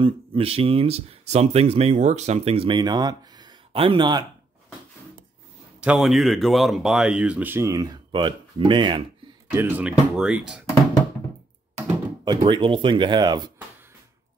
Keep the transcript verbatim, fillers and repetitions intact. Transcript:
Machines. Some things may work, some things may not. I'm not telling you to go out and buy a used machine, but man, it is a great, a great little thing to have.